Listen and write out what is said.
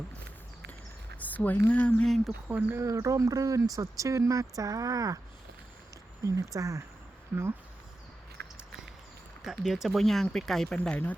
สวยงามแฮงทุกคน เออ ร่มรื่นสดชื่นมากจ้า นี่นะจ้า เนาะ กะเดี๋ยวจะบ่ย่างไปไกลปานใดเนาะ